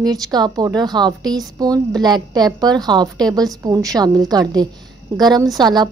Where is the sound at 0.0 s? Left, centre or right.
Centre.